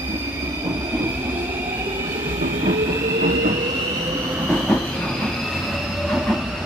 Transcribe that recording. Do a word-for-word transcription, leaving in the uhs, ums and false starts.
(no speech)